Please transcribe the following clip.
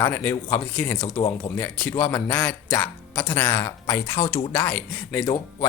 แล้วเนี่ยในความคิดเห็นส่วนตัวของผมเนี่ยคิดว่ามันน่าจะพัฒนาไปเท่าจูดได้ใน